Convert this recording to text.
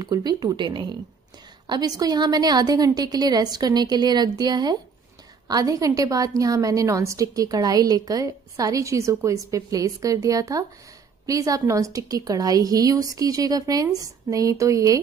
बिल्कुल भी टूटे नहीं। अब इसको यहाँ मैंने आधे घंटे के लिए रेस्ट करने के लिए रख दिया है। आधे घंटे बाद यहाँ मैंने नॉनस्टिक की कढ़ाई लेकर सारी चीज़ों को इस पे प्लेस कर दिया था। प्लीज़ आप नॉनस्टिक की कढ़ाई ही यूज़ कीजिएगा फ्रेंड्स, नहीं तो ये